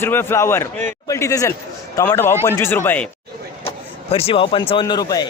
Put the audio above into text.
रुपये फ्लावर पलटी ते चल. टोमॅटो भाव 25 रुपये. फरशी भाव 55 रुपये.